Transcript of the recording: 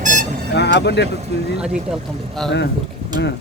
ఆ బండి ఎటు వస్తుంది? అది ఇటు వెళ్తుంది.